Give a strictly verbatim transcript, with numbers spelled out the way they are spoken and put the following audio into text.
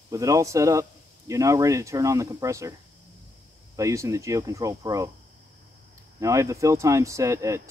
With it all set up, you're now ready to turn on the compressor by using the GeoControl Pro. Now I have the fill time set at